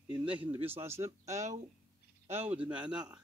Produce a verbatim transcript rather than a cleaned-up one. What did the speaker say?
إنك النبي صلى الله عليه وسلم أو أو بمعنى.